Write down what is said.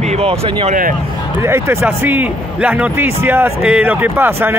Vivo, señores. Esto es así, las noticias, lo que pasa en